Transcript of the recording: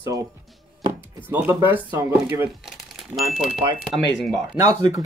So it's not the best, so I'm gonna give it 9.5. Amazing bar. Now to the cookie.